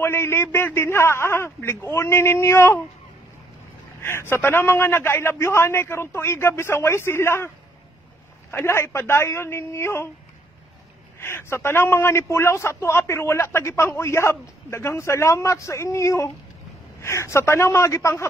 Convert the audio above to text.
Walay label din ha, lig-unin ninyo. Sa tanang mga nag-I love you hanay karon tuiga bisan way sila. Hala, ipadayon ninyo. Sa tanang mga nipulaw sa tuwa pero wala ta gipang uyab, daghang salamat sa inyo. Sa tanang mga gipang